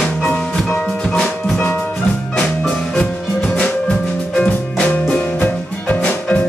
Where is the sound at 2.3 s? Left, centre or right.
Centre.